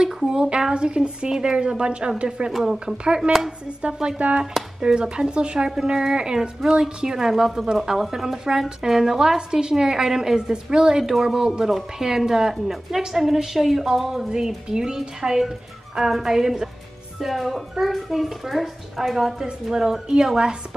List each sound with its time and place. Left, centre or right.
0.0 s a woman's voice: centre
2.5 s a woman's voice: centre
3.8 s a woman's voice: centre